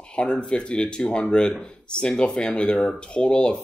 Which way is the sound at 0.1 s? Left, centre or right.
Left.